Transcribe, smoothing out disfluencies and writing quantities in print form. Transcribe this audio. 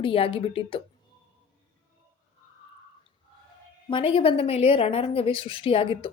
ರೂಢಿಯಾಗಿಬಿಟ್ಟಿತ್ತು. ಮನೆಗೆ ಬಂದ ಮೇಲೆ ರಣರಂಗವೇ ಸೃಷ್ಟಿಯಾಗಿತ್ತು.